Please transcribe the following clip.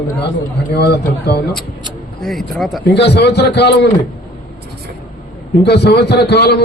గాను ధన్యవాదాలు తెలుపుతా ఉన్నా. తర్వాత ఇంకా సంవత్సర కాలం ఉంది, ఇంకా సంవత్సర కాలం.